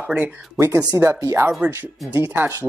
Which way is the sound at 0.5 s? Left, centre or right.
Right.